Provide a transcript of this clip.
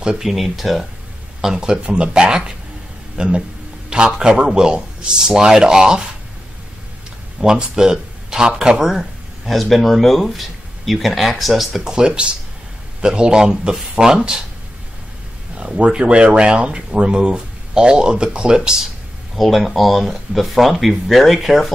Clip you need to unclip from the back. Then the top cover will slide off. Once the top cover has been removed, you can access the clips that hold on the front. Work your way around, remove all of the clips holding on the front. Be very careful.